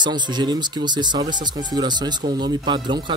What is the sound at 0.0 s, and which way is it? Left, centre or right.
Speech, centre.